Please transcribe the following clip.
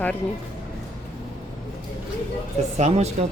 Гарні. Це самочка.